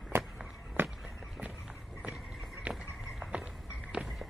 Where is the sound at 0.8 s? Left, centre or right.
Right.